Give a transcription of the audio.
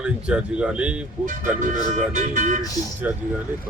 Incharge కానీ, booth convener కానీ, unit incharge కానీ.